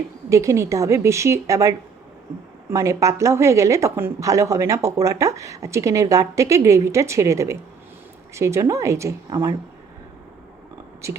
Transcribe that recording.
দেখে নিতে হবে, বেশি আবার মানে পাতলা হয়ে গেলে তখন ভালো হবে না পকোড়াটা, আর চিকেনের গাঢ় থেকে গ্রেভিটা ছেড়ে দেবে। সেই জন্য এই যে আমার চিকেন।